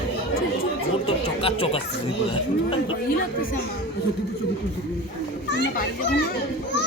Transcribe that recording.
ওর তো চকা চকা। ভয়ই লাগতেছে আমার। আমরা বাড়ি যাবো না।